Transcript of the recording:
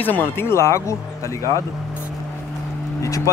Mano, tem lago, tá ligado? E tipo